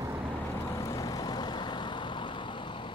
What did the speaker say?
(no speech)